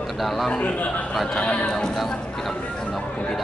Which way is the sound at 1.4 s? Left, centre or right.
Left.